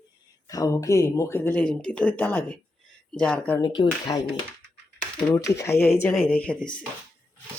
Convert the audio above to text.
খাবো কি, মুখে দিলে তিতা তিতা লাগে, যার কারণে কেউ খাইনি। রুটি খাইয়া এই জায়গায় রেখে দিছে।